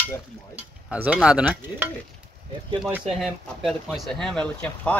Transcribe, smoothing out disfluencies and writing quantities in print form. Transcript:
Arrasou nada, né? É porque nós serremos, a pedra que nós serremos, ela tinha falha.